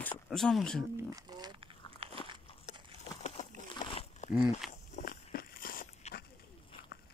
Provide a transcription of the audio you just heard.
Sama se.